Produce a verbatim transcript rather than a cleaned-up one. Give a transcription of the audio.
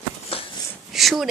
Shooting.